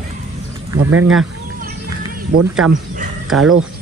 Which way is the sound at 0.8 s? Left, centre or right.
Right.